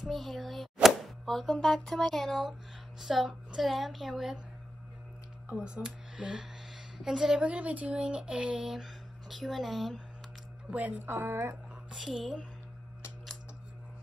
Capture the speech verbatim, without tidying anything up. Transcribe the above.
Me, Haley. Welcome back to my channel. So today I'm here with Alyssa, me. And today we're going to be doing a Q and A with our tea.